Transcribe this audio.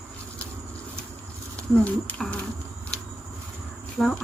1 อาร์แล้ว